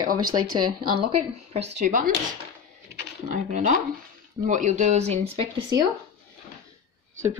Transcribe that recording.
Obviously, to unlock it, press the two buttons and open it up. And what you'll do is inspect the seal. So